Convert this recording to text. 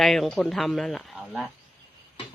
ของคนทำแล้วล่ะ เอาละ